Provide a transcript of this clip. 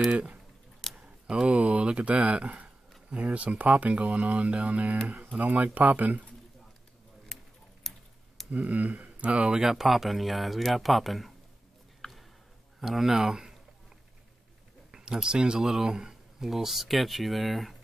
Oh, look at that. Here's some popping going on down there. I don't like popping. Mm-mm. Uh-oh, we got popping, you guys. We got popping. I don't know. That seems a little sketchy there.